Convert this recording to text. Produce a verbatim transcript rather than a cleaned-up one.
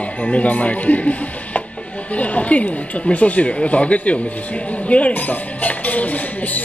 目玉焼きで。開けへんわ、ちょっと。味噌汁。ちょっと開けてよ、味噌汁。開けられへん。